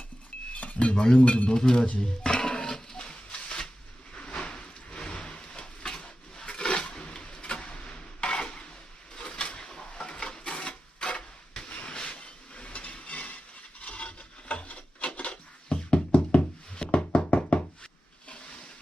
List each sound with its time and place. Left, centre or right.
0.5 s clink: left
0.8 s speech: left
1.2 s speech: left
1.5 s speech: left
2.0 s music: left
3.0 s a sound: left
4.2 s a sound: left
12.5 s a sound: left
13.7 s wood: left
15.7 s knock: left
17.5 s knock: left